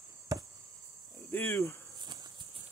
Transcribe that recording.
That'll do.